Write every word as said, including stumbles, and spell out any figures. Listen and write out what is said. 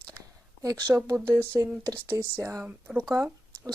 Якщо буде сильно трястися рука.